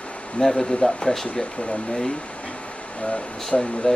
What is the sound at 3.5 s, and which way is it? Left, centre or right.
Speech, left.